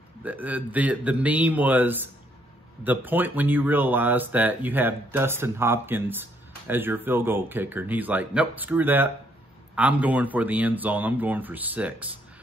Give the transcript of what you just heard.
The meme was the point when you realize that you have Dustin Hopkins as your field goal kicker. And he's like, nope, screw that. I'm going for the end zone. I'm going for 6.